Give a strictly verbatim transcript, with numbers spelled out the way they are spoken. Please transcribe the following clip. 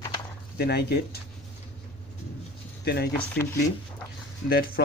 Then I get then I get simply that from.